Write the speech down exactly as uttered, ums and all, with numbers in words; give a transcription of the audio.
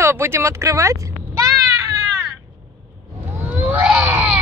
Будем открывать? Да!